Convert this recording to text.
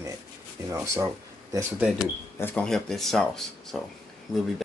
That, you know, so that's what they do. That's gonna help this sauce. So we'll be back.